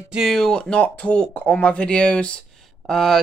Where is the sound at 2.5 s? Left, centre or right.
Centre.